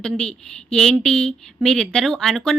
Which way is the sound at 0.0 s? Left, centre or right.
Centre.